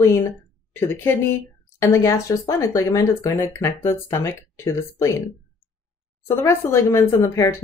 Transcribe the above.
Spleen to the kidney, and the gastrosplenic ligament is going to connect the stomach to the spleen. So the rest of the ligaments in the